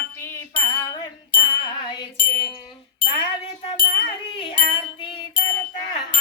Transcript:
પાપી પાવન થાય છે. ભાવે તમારી આરતી કરતા.